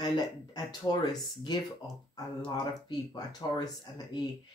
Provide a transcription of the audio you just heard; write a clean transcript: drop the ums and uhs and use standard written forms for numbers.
And a Taurus give up a lot of people. A Taurus and a